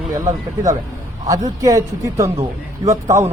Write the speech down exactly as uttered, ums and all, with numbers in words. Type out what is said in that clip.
ಎಲ್ಲರೂ ಕಟ್ಟಿದ್ದಾವೆ. ಅದಕ್ಕೆ ಚ್ಯುತಿ ತಂದು ಇವತ್ತು ತಾವು.